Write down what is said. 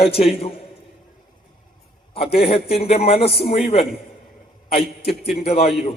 ചെയ്തു. അദ്ദേഹത്തിന്റെ മനസ്സ് മുഴുവൻ ഐക്യത്തിന്റെതായിരുന്നു.